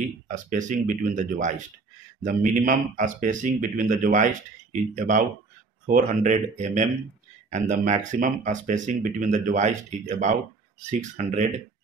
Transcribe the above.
Spacing between the joist. The minimum spacing between the joist is about 400 mm and the maximum spacing between the joist is about 600.